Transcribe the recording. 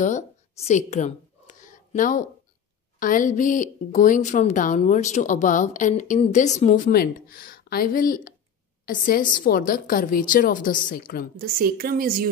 The sacrum. Now I'll be going from downwards to above, and in this movement I will assess for the curvature of the sacrum. The sacrum is